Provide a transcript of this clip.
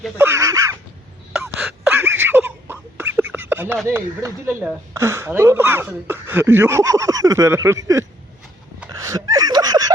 അല്ല, അതെ, ഇവിടെ ഇതില്ലല്ലോ, അതാ ഇവിടെ വിളിച്ചത്. അയ്യോ, നിലവിളി.